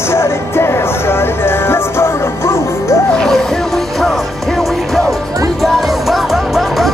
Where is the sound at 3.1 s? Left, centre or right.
Centre.